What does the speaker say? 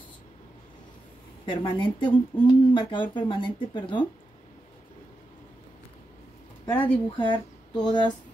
Permanente, un marcador permanente, perdón, para dibujar todas.